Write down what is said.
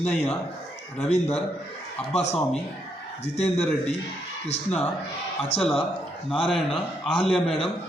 Chinnaiah, Ravinder, Abbaswamy, Jitender Reddy, Krishna, Achala, Narayana, Ahalya madam.